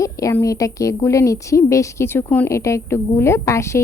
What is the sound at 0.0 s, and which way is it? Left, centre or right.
A woman's voice, left.